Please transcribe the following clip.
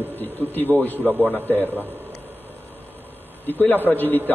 Tutti voi sulla buona terra. Di quella fragilità.